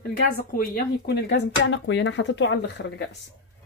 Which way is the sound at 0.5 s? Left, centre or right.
Left.